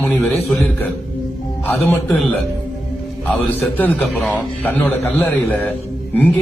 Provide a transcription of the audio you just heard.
முனிவரே சொல்லியிருக்காரு. அது மட்டும் இல்ல, அவர் செத்ததுக்கு அப்புறம் தன்னோட கல்லறையில இங்க.